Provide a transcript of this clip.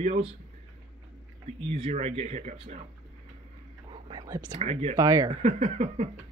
Videos, the easier I get hiccups now. Ooh, my lips are on fire.